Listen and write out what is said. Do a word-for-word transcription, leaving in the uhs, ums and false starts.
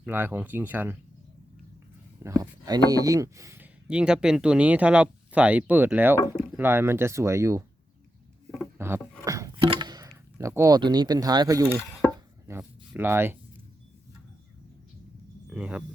ลายของคิงชัน นะครับไอ้นี่ยิ่ง ยิ่งถ้าเป็นตัวนี้ถ้าเราใส่เปิดแล้ว ลายมันจะสวยอยู่ นะครับ แล้วก็ตัวนี้เป็นท้ายพยุง นะครับลาย นี่ครับ